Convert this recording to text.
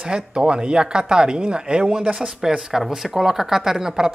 Retorna. E a Katarina é uma dessas peças, cara. Você coloca a Katarina para